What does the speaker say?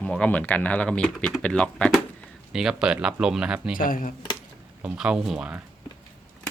หมวกก็เหมือนกันนะครับ แล้วก็มีปิดเป็นล็อกแป๊ก นี่ก็เปิดรับลมนะครับนี่ครับ ใช่ครับ ลมเข้าหัว